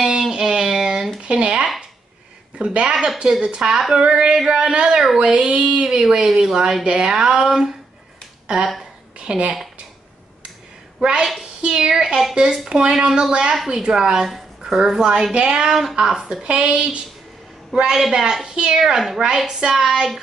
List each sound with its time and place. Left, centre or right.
0.3 s a sound: centre
1.2 s a woman's voice: right
2.9 s a woman's voice: centre
5.3 s speech: right
9.2 s speech: centre
11.0 s a woman's voice: centre
16.4 s a woman's voice: right
18.9 s a woman's voice: centre